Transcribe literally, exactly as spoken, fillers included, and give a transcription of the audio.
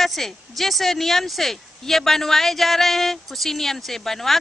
से जिस नियम से ये बनवाए जा रहे हैं उसी नियम से बनवा।